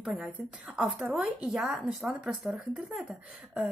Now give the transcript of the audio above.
Понятен. А второй я нашла на просторах интернета.